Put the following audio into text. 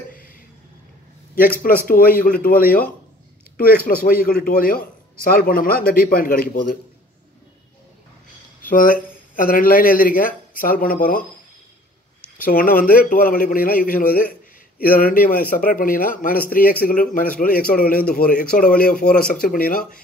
X plus 2y equal to 12ஐயும் 2x plus y equal to 12ஐயும் solve பண்ணோம்னா இந்த D point கிடைக்க போகுது. So அதை அந்த ரெண்டு லைன் எழுதியிருக்கேன், சால்வ் பண்ண போகிறோம். ஸோ ஒன்றை வந்து டூவால் மல்டிப்ளை பண்ணிங்கன்னா ஈக்குவேஷன் வருது. இதை ரெண்டையும் செப்பரேட் பண்ணிங்கன்னா minus 3x equal minus 12, எக்ஸோட வேல்யூ வந்து ஃபோர், எக்ஸோட வேல்யூ ஃபோரை சப்ஸ்டிட் பண்ணிங்கன்னா.